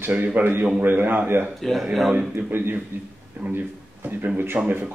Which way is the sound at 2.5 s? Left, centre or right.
Right.